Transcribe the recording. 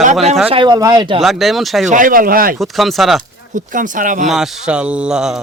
ওখানে থাক। শাহিওয়াল ভাই এটা। Black diamond Sahiwal. শাহিওয়াল ভাই। খুদখাম সারা। খুদকাম সারা ভাই। মাশাআল্লাহ।